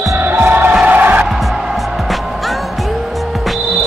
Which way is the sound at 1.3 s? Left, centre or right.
Centre.